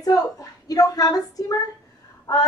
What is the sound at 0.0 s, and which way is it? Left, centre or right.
Speech, left.